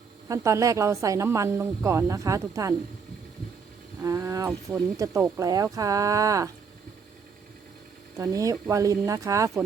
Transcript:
ขั้นตอนแรกเราใส่น้ำมันลงก่อนนะคะ ทุกท่าน อ้าวฝนจะตกแล้วค่ะ ตอนนี้วารินนะคะฝน